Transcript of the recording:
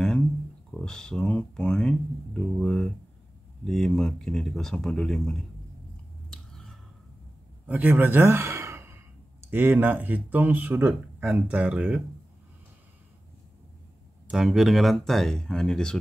0.25. Kini di 0.25 ni. Okey pelajar, A nak hitung sudut antara tangga dengan lantai. Ha, ni dia.